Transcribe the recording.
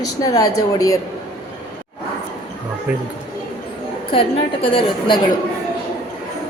ಕೃಷ್ಣರಾಜ ಒಡೆಯರ್. ಕರ್ನಾಟಕದ ರತ್ನಗಳು.